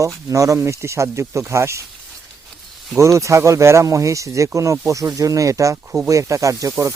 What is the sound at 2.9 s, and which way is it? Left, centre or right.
Speech, right.